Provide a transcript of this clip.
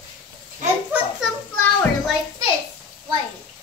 And put some flour like this. White.